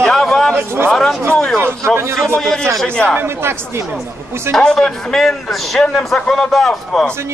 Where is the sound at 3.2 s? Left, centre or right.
Right.